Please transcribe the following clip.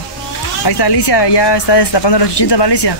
Ahí está Alicia, ya está destapando las chuchitas, ¿va, Alicia?